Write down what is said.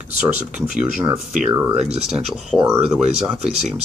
source of confusion or fear or existential horror the way Zoffy seems